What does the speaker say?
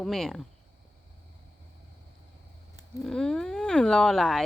แม่ หล่อหลาย